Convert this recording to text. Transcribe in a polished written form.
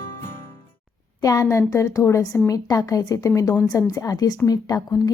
त्यानंतर थोडंसं मीठ टाकायचे, तर मी 2 चमचे आधीच मीठ टाकून.